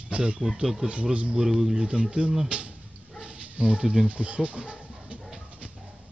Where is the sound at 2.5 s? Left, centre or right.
Right.